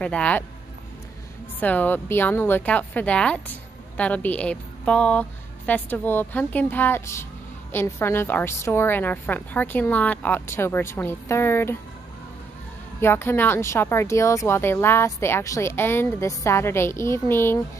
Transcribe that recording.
For that. So be on the lookout for that. That'll be a fall festival pumpkin patch in front of our store in our front parking lot, October 23rd. Y'all come out and shop our deals while they last. They actually end this Saturday evening.